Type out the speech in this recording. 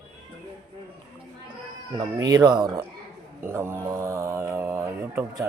ನಮ್ಮ ಹೀರೋ ಅವರು, ನಮ್ಮ ಯೂಟ್ಯೂಬ್.